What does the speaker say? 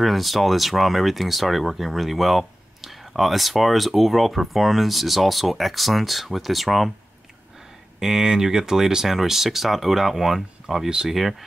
I install this ROM, everything started working really well. As far as overall performance is also excellent with this ROM. And you get the latest Android 6.0.1, obviously here.